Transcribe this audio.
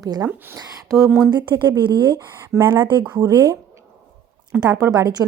পেলাম। তো মন্দির থেকে বেরিয়ে মেলাতে ঘুরে তারপর বাড়ি চলে।